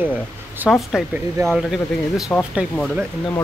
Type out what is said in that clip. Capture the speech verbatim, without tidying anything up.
Soft type இது already பார்த்தீங்கன்னா இது soft type model. இந்த மாடல்.